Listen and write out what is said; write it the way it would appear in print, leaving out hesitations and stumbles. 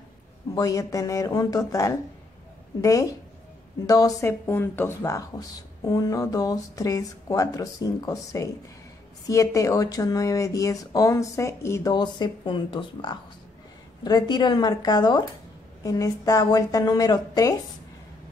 Voy a tener un total de 12 puntos bajos. 1, 2, 3, 4, 5, 6, 7, 8, 9, 10, 11 y 12 puntos bajos. Retiro el marcador en esta vuelta número 3.